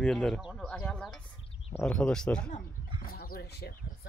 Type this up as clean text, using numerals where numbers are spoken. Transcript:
Yerleri. Onu ayarlarız. Arkadaşlar. Tamam mı? Ona göre şey yaparız.